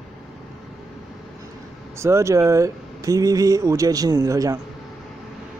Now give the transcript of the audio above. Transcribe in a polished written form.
12节 PPP 无阶亲子车厢。